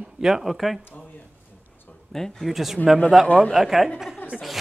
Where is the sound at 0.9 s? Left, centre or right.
Left.